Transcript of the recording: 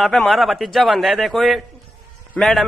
यहाँ पे हमारा भतीजा बंद है, देखो ये मैडम।